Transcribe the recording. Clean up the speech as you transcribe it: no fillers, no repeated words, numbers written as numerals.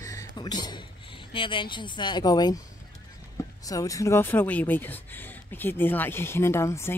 But we're just near the entrance there to go in. So we're just going to go for a wee wee because my kidneys are like kicking and dancing.